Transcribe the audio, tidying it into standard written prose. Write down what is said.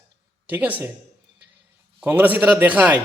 ঠিক আছে? কংগ্রেসি তারা দেখায়।